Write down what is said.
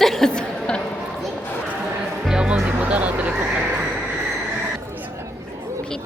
영원히 못 알아들을 것 같아.